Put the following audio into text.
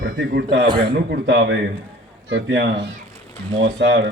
પ્રતિકૂળતા આવે, અનુકૂળતા આવે, તો ત્યાં મોસાળ.